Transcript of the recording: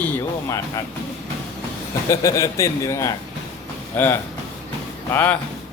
โอ้ มาดคัก เต้นดีต่างหาก เออ ไป